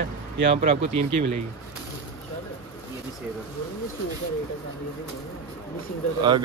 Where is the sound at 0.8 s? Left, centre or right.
Right.